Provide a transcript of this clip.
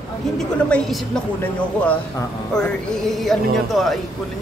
Hindi ko na maiisip na kunan niyo ako ah. Or ano niyo to ah, kunan.